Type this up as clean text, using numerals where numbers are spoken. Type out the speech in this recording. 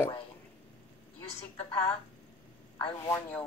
Way. You seek the path, I warn you.